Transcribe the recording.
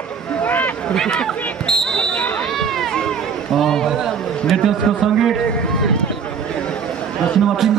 नेटर्सको सङ्गीत। Jersey number 3।